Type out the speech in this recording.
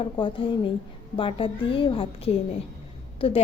আর কথাই নেই, বাটার দিয়ে ভাত খেয়ে নেয়। তো।